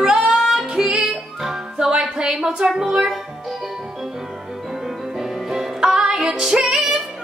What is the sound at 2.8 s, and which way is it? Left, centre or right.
Speech, centre.